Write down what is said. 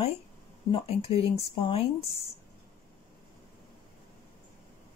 Not including spines.